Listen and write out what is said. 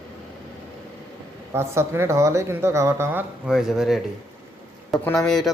5-7 minute হওয়ালেই কিন্তু খাবারটা আমার হয়ে যাবে রেডি। তখন আমি এটা।